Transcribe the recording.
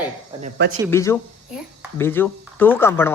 અને પછી બીજું? હે? બીજું તું કામ ભણવા?